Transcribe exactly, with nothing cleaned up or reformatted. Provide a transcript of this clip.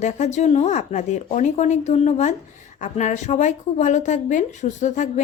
দেখার জন্য আপনাদের অনেক অনেক ধন্যবাদ। আপনারা সবাই খুব ভালো থাকবেন, সুস্থ থাকবেন।